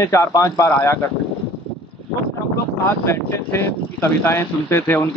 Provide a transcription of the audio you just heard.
4-5 बार आया करते थे। तो फिर हम लोग साथ बैठते थे, उनकी कविताएं सुनते थे, उनकी।